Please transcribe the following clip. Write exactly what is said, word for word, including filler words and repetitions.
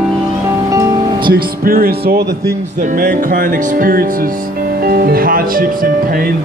To experience all the things that mankind experiences in hardships and pain.